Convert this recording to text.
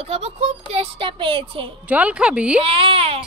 খাবো, খুব চেষ্টা পেয়েছে। জল খাবি? হ্যাঁ।